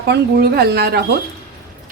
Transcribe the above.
आपण गूळ घालणार आहोत.